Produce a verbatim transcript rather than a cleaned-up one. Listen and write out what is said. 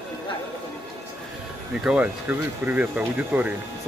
Николай, скажи привет аудитории.